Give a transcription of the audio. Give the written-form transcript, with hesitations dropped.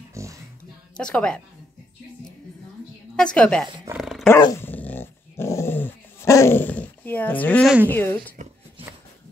Let's go bed. Let's go bed. Yes, you're so cute.